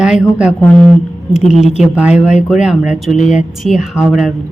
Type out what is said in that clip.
যাই হোক, এখন দিল্লিকে বাই বাই করে আমরা চলে যাচ্ছি হাওড়ার।